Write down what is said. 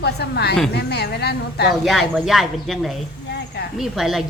บ่สบายแม่เวลาหนูตาก เว้ายายบ่ยายเป็นจังได ยายกะ มีไผละ